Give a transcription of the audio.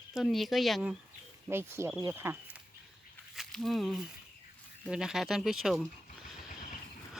ต้นนี้ก็ยัง ใบเขียวอยู่ค่ะ ดูนะคะท่านผู้ชม